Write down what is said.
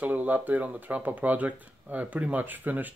A little update on the Trampa project. I pretty much finished.